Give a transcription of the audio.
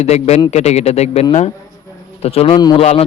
দেখবেন, কেটে কেটে দেখবেন না। তো চলুন মূল।